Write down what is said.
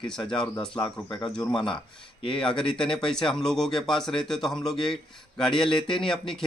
की सज़ा और 10 लाख रुपए का जुर्माना। ये अगर इतने पैसे हम लोगों के पास रहते तो हम लोग ये गाड़ियाँ लेते नहीं अपनी।